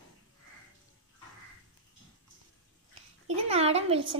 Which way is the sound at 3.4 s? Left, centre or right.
Centre.